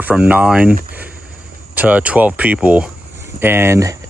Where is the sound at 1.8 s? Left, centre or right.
Centre.